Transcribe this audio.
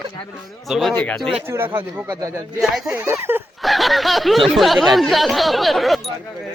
समोसे खाते. चिवडा, चिवडा खाऊ दे, भोकात जा, जे आहे ते. समोसे खाते.